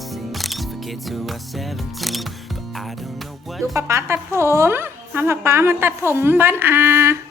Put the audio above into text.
For kids who are 17, but I don't know what. ดูป๊าป๊าตัดผมพาป๊าป๊ามาตัดผมบ้านอา